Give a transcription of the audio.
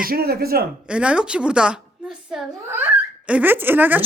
Ayşe nerede kızım? Ela yok ki burada. Nasıl? Evet, Ela.